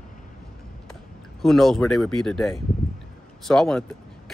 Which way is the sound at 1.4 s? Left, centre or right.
Centre.